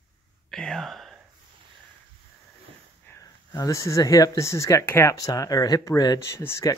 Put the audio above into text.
Yeah. Now this is a hip. This has got caps on it, or a hip ridge. This has got